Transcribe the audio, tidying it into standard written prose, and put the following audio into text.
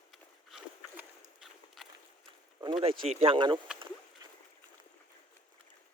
อนุได้ฉีดยังอนุ?